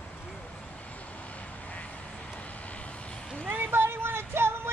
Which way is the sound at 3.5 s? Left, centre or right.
Right.